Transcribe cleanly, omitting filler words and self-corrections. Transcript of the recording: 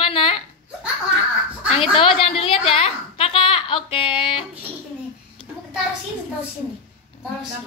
Mana? Yang itu jangan dilihat ya, kakak. Oke. Ini. Taruh sini, taruh sini. Taruh sini.